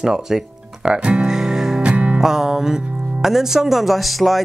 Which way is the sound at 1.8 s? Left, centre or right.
Right.